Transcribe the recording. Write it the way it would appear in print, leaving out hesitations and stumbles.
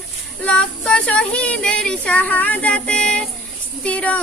লক্ষ শহীদের শাহাদাতে।